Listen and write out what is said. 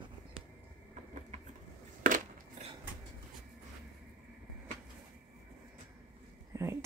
All right,